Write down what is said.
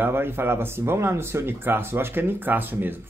E falava assim, vamos lá no seu Nicácio, eu acho que é Nicácio mesmo.